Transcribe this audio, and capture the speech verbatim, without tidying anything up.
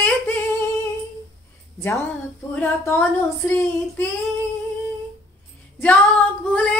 যাক পুরাতন স্মৃতি, যাক ভুলে।